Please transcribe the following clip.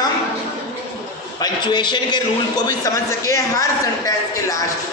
हम पंक्चुएशन के रूल को भी समझ सके। हर सेंटेंस के लास्ट।